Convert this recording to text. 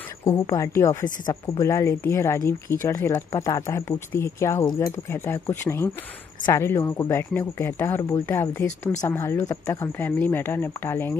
कुहू party office से सबको बुला लेती है। राजीव कीचड़ से लथपथ आता है, पूछती है क्या हो गया, तो कहता है कुछ नहीं। सारे लोगों को बैठने को कहता है और बोलता है अवधेश तुम संभाल लो, तब तक हम फैमिली मैटर निपटा लेंगे।